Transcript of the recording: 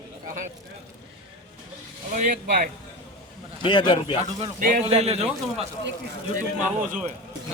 Hello, એક ભાઈ. 2000 રૂપિયા. 2000 લેજો તમે પાછો યુટ્યુબમાં આવો જોવે.